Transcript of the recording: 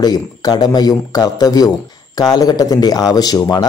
കടമയും കർത്തവ്യവും കാലഘട്ടത്തിന്റെ ആവശ്യവുമാണ്.